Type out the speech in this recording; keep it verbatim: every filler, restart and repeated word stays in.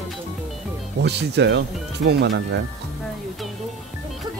정도 해요. 오, 진짜요? 주먹만한가요? 한 요 정도? 좀 크게.